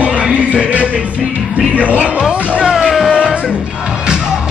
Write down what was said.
I mean the FACEB. Okay.